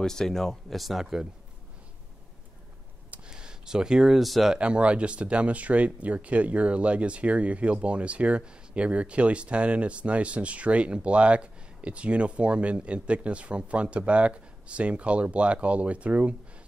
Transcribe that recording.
Say no, it's not good. So here is MRI just to demonstrate. Your leg is here, your heel bone is here. You have your Achilles tendon, it's nice and straight and black. It's uniform in thickness from front to back, same color black all the way through.